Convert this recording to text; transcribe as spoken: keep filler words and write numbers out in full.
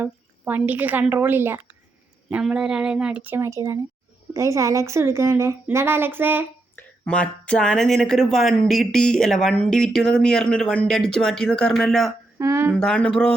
വണ്ടിക്ക് കൺട്രോളില്ല. നമ്മളൊരാളെ നിന്ന് അടിച്ചു മാറ്റിയതാണ്. ഗൈസ്, അലക്സ് വിളിക്കുന്നുണ്ട്. എന്താടാ അലക്സേ? മച്ചാനെ, നിനക്കൊരു വണ്ടി കിട്ടി, അല്ല വണ്ടി വിറ്റു എന്നൊക്കെ നീ പറഞ്ഞൊരു വണ്ടി അടിച്ചു മാറ്റി എന്നൊക്കെ പറഞ്ഞല്ലോ. എന്താണ് ബ്രോ?